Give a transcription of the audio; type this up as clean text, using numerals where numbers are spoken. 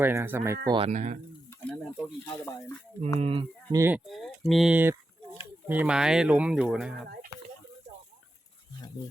ด้วยนะ สมัยก่อนนะฮะ อันนั้นเป็นโต๊ะกินข้าวสบายนะ มีไม้ล้มอยู่นะครับ นี่